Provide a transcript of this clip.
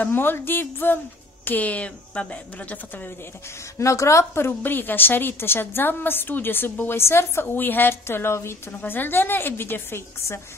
Maldive, che vabbè, ve l'ho già fatta vedere. No Crop, rubrica, Sharit, Shazam, Studio, Subway Surf, We Heart, Love It, una cosa del genere, e Video FX.